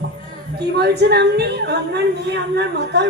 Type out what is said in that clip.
কি বলছেন আপনি? আপনার মেয়ে আপনার মাথার